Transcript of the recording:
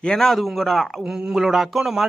ஏன்னா அது உங்களோட அக்கௌண்ட்டை.